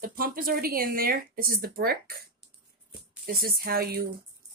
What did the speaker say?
The pump is already in there. This is the brick. This is how you